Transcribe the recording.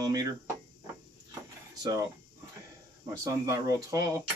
So my son's not real tall.